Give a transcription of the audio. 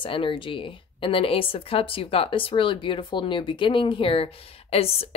Energy. And then Ace of Cups, you've got this really beautiful new beginning here. As